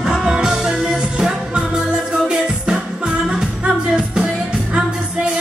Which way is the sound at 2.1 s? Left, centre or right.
Centre.